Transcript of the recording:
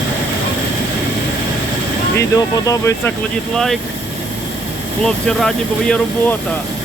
Відео подобається, кладіть лайк. Хлопці раді, бо є робота.